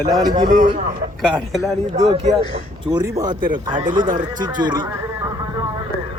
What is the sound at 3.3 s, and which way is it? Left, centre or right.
Speech, right.